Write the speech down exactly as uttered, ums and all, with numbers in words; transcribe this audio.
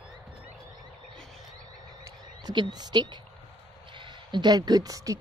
It's a good stick. Is that good stick?